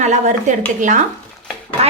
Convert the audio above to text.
நல்லா வறுத்து எடுத்துக்கலாம்.